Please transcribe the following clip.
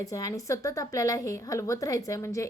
आणि सतत आपल्याला हे हलवत राहायचं आहे, म्हणजे.